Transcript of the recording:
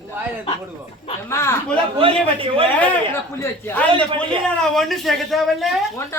அம்மா. இப்போதான் புள்ளிய வச்சுக்கிறேன். புள்ளி வச்சியா? அந்த புள்ளியில நான் ஒண்ணு சேர்க்க தேவையில்ல. ஒன்றா.